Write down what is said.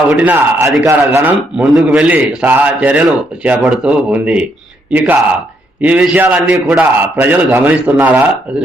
హుటిన అధికార గణం ముందుకు వెళ్ళి సహాయ చర్యలు చేపడుతూ ఉంది. ఇక ఈ విషయాలన్నీ కూడా ప్రజలు గమనిస్తున్నారా?